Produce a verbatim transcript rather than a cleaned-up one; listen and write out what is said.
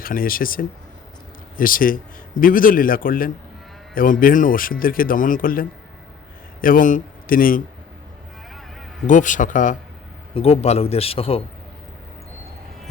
এখানে এসেছেন, এসে বিবিধ লীলা করলেন এবং বিভিন্ন অসুরদেরকে দমন করলেন এবং তিনি গোপ সখা গোপ বালকদের সহ।